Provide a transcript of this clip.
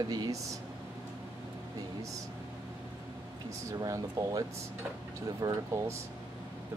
These pieces around the bullets to the verticals. The